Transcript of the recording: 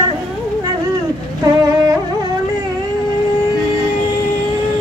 പോലെ.